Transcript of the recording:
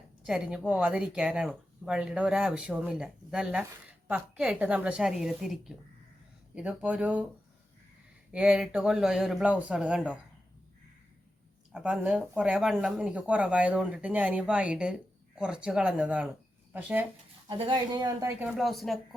ചരിഞ്ഞു പോവാതിരിക്കാനാണ്. വള്ളിയുടെ ഒരാവശ്യവുമില്ല. ഇതല്ല പക്കയായിട്ട് നമ്മുടെ ശരീരത്തിരിക്കും. ഇതിപ്പോൾ ഒരു 7-8 കൊല്ലമായ ഒരു ബ്ലൗസാണ് കണ്ടോ. അപ്പം അന്ന് കുറേ വണ്ണം എനിക്ക് കുറവായത് കൊണ്ടിട്ട് ഞാൻ ഈ വൈഡ് കുറച്ച് കളഞ്ഞതാണ്. പക്ഷേ അത് കഴിഞ്ഞ് ഞാൻ തയ്ക്കുന്ന ബ്ലൗസിനൊക്കെ.